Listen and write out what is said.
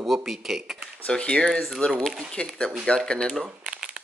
Whoopie cake. So here is the little whoopie cake that we got Canelo.